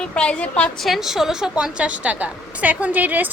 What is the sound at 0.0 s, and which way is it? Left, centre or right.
Speech, centre.